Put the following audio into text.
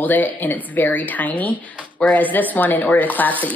It and it's very tiny. Whereas this one, in order to collapse it,